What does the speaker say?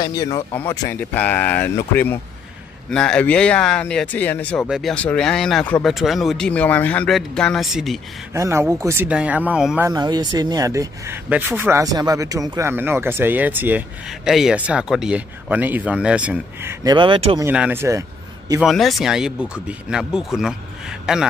Mmienu ɔmo trend paa nokorɛ mu. Na awia yi ara na yɛte yɛ ne sɛ ɔbaa bi asɔre an na akorɔ bɛtɔ ɛna ɔdi mi ɔma me 100 Ghana cedi ɛna wokɔsi dan ama wo mma na woyɛ sɛ ni ade. But foforɔ a asen aba bɛtɔm koraa me ne ɔkasa ɛyɛ teɛ ɛyɛ sɛ akɔdeɛ ɔne Yvonne Nelson. Na ɛba bɛtɔ mu nyinaa ne sɛ Yvonne Nelson ayɛ book bi na book no ɛna.